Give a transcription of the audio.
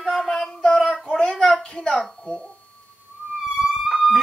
がマンダラ、これがきなこ。